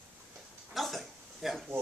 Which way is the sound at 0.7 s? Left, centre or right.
Centre.